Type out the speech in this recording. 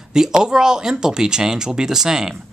The overall enthalpy change will be the same.